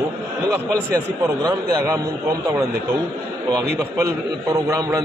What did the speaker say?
موږ خپل سیاسي پروګرام دی، هغه موږ قوم ته وړاندې کوو او هغوی به خپل پروګرام وړاندې.